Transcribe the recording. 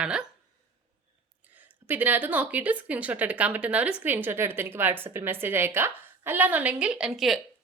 അപ്പോൾ ഇതിനകത്ത് നോക്കിയിട്ട് സ്ക്രീൻഷോട്ട് എടുക്കാൻ പറ്റുന്നവർ സ്ക്രീൻഷോട്ട് എടുത്ത് എനിക്ക് വാട്സപ്പിൽ മെസ്സേജ് അയക്കാം. അല്ലാന്നുണ്ടെങ്കിൽ എനിക്ക്